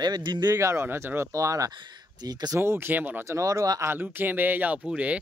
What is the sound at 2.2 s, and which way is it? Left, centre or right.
Speech, right.